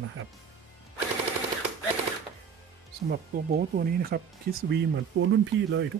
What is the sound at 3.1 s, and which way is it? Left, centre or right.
Speech, right.